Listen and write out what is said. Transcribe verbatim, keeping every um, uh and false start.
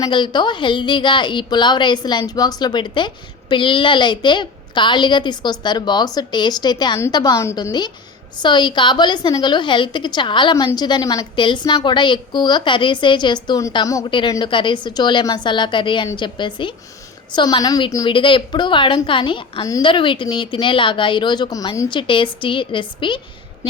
శనగలతో హెల్తీగా ఈ పులావ్ రైస్ లంచ్ బాక్స్లో పెడితే పిల్లలైతే ఖాళీగా తీసుకొస్తారు. బాక్స్ టేస్ట్ అయితే అంత బాగుంటుంది. సో ఈ కాబోలి శనగలు హెల్త్కి చాలా మంచిదని మనకు తెలిసినా కూడా ఎక్కువగా కర్రీసే చేస్తూ ఉంటాము. ఒకటి రెండు కర్రీస్, చోలే మసాలా కర్రీ అని చెప్పేసి. సో మనం వీటిని విడిగా ఎప్పుడూ వాడం, కానీ అందరూ వీటిని తినేలాగా ఈరోజు ఒక మంచి టేస్టీ రెసిపీ.